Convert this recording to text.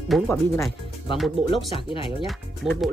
4 quả pin như này và một bộ lốc sạc như này các nhá. Một bộ.